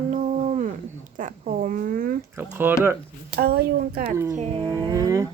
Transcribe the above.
นุ่มๆสระผม จับคอด้วย เออยุงกัดแขน